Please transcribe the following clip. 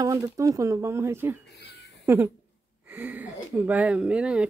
Jabón de tunco nos vamos a echar. Vaya, miren.